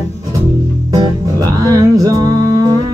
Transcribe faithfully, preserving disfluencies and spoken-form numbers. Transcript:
Lines on.